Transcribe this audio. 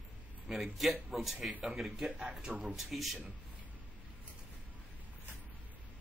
I'm going to get actor rotation.